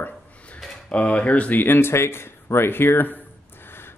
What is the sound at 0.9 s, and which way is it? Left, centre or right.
Speech, left.